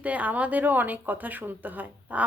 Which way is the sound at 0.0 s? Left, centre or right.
Right.